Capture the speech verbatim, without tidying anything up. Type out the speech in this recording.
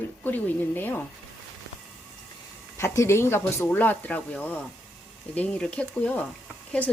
끓이고 있는데요. 밭에 냉이가 벌써 올라왔더라고요. 냉이를 캤고요. 캐서.